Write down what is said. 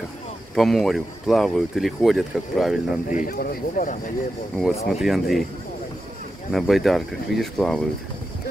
По морю плавают или ходят, как правильно, Андрей. Вот, смотри, Андрей. На байдарках, видишь, плавают.